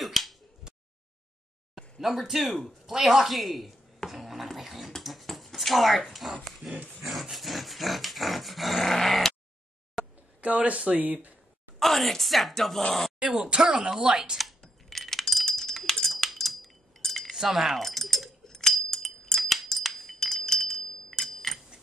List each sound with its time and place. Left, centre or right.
0.0 s a sound: centre
2.0 s a woman's voice: centre
5.0 s a sound: centre
6.4 s dog: centre
10.4 s speech: right
11.8 s a woman's voice: centre
13.2 s speech: centre
14.9 s typing: centre
17.0 s cutlery: centre
17.3 s keys jangling: centre
19.4 s a sound: centre